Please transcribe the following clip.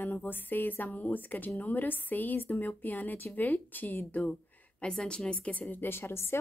Vocês a música de número 6 do Meu Piano é Divertido. Mas antes, não esqueça de deixar o seu